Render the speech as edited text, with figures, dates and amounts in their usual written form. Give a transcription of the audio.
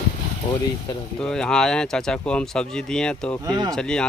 और इस तरह तो यहाँ आए हैं, चाचा को हम सब्जी दिए हैं, तो फिर चलिए यहाँ।